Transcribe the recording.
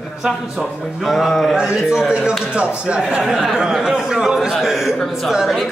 Start from the top. We know that bit. Let's all take off the tops. Yeah. We know this bit. From the top. Ready?